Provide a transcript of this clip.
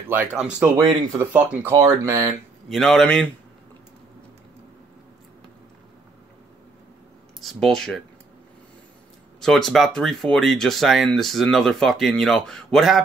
Like, I'm still waiting for the fucking card, man. You know what I mean? It's bullshit. So it's about 3:40, just saying this is another fucking, you know, what happened?